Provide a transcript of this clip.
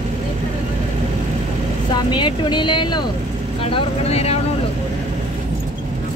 സമയം 8 മണിയല്ലേ ഉള്ളൂ, കട തുറക്കണ നേരമാവണുള്ളൂ.